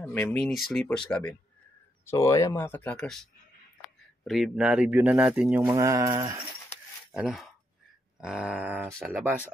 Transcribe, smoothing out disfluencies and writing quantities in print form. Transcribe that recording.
May mini sleepers cabin. So ayan mga ka-truckers, na-review na natin yung mga ano sa labas.